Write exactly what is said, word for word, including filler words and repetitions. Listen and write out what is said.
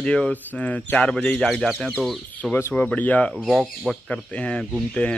जो चार बजे ही जाग जाते हैं, तो सुबह सुबह बढ़िया वॉक वॉक करते हैं, घूमते हैं।